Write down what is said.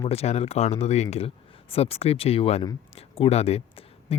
നമ്മുടെ ചാനൽ കാണുന്നത് എങ്കിൽ സബ്സ്ക്രൈബ് ചെയ്യുവാനും കൂടാതെ.